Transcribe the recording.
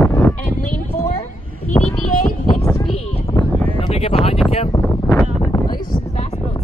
And in lane 4, PDBA Mixed B. You want me to get behind you, Kim? Oh, these are some fast boats.